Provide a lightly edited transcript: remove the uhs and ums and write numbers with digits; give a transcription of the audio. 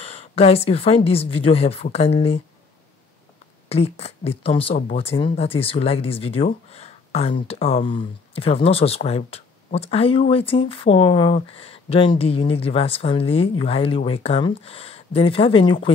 Guys, if you find this video helpful, kindly click the thumbs up button. That is, you like this video. And if you have not subscribed, what are you waiting for? Join the Unique Divas family. You're highly welcome. Then if you have any questions,